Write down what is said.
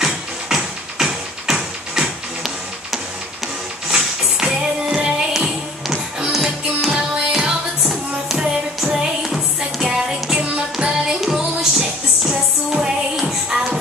It's getting late. I'm making my way over to my favorite place. I gotta get my body moving, shake the stress away. I